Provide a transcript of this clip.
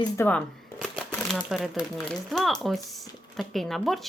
Різдва. Напередодні Різдва ось такий наборчик.